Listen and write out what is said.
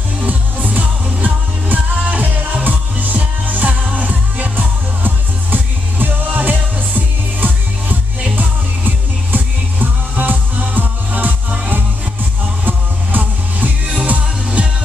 What's going on in my head? I wanna shout out. Yeah, all the voices free. Your head was see. They call you uni freak. You wanna know.